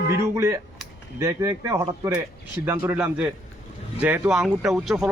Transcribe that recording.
ভিডিওগুলি দেখতে দেখতে হঠাৎ করে সিদ্ধান্ত নিলাম যে যেহেতু আঙ্গুরটা উচ্চ ফলন।